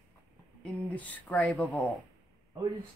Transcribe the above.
Indescribable. Oh, it is.